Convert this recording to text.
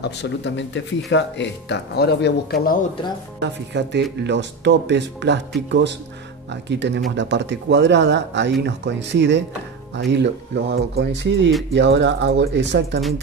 Absolutamente fija esta. Ahora voy a buscar la otra. Fíjate los topes plásticos. Aquí tenemos la parte cuadrada, ahí nos coincide, ahí lo hago coincidir y ahora hago exactamente